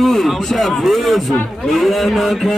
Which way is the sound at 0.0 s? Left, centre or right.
Centre.